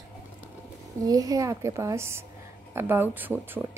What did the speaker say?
ये है आपके पास about sore throat.